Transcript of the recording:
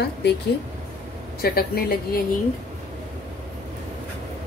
देखिए चटकने लगी है हींग।